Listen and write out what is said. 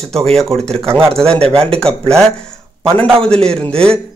தொகையாக கொடுத்துருக்காங்க. அடுத்ததாக இந்த வேர்ல்டு கப்பில் 12வதுலேருந்து